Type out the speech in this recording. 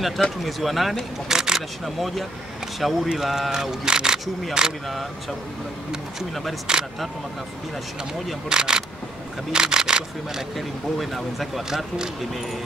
3 mwezi wa 8 mwaka 2021, shauri la uhujumu uchumi ambalo lina uhujumu uchumi nambari 63 mwaka 2021 ambalo lina mkabili mshtakiwa Freeman Aikaeli Mbowe na wenzake watatu.